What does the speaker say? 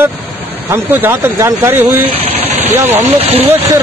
हमको जहाँ तक जानकारी हुई या हम लोग पूर्वज से।